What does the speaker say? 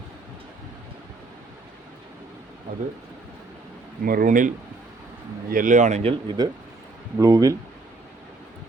അത് മെറൂണിൽ യെല്ലോ ആണെങ്കിൽ ഇത് ബ്ലൂവിൽ.